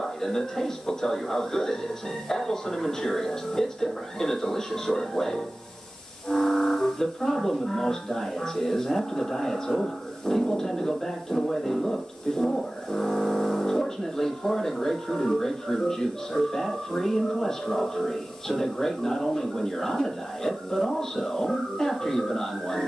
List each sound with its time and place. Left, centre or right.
0.2 s speech: centre